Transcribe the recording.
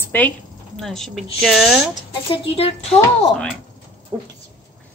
That should be good. I said you don't talk. Sorry. Oops.